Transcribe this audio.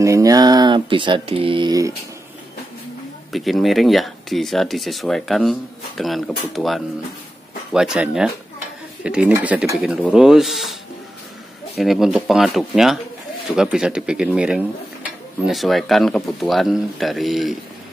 Ininya bisa dibikin miring ya, bisa disesuaikan dengan kebutuhan wajahnya. Jadi ini bisa dibikin lurus. Ini untuk pengaduknya juga bisa dibikin miring, menyesuaikan kebutuhan dari.